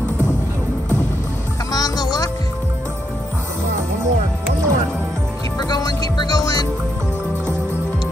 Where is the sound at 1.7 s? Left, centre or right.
Left.